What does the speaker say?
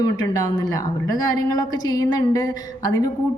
ബുദ്ധിമുട്ടുണ്ടാവുന്നില്ല. അവരുടെ കാര്യങ്ങളൊക്കെ ചെയ്യുന്നുണ്ട്, അതിന്.